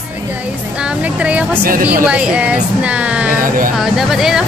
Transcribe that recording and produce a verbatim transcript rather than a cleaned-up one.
Hi guys, um, nagtry ako sa B Y S na uh, dapat eh,